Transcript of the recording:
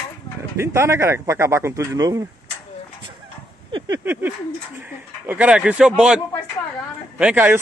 É pintar, né, careca? Pra acabar com tudo de novo, né? Ô, careca, e o seu bode? Pra estragar, né? Vem cá, e o